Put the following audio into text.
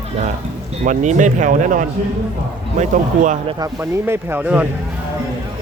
นะฮะวันนี้ไม่แผ่วแน่นอน ไม่ต้องกลัวนะครับ วันนี้ไม่แผ่วแน่นอน